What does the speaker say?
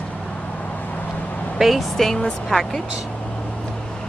Base stainless package.